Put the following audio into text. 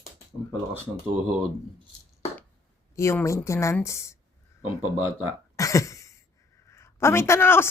Pampalakas ng tuhod. Yung maintenance. Pampabata. Pa, may tanong ako.